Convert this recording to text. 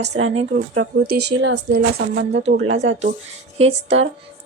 शास्त्राने प्रकृतीशी असलेला संबंध तोडला जातो. हेच तर.